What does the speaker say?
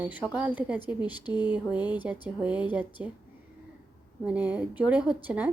সকাল থেকে আজকে বৃষ্টি হয়েই যাচ্ছে হয়েই যাচ্ছে, মানে জোরে হচ্ছে না।